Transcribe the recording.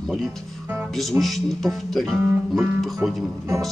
Молитв беззвучно повторив, мы выходим на.